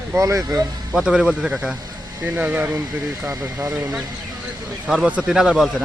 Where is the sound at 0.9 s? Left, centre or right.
Centre.